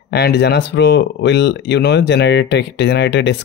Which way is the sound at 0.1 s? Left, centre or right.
Left.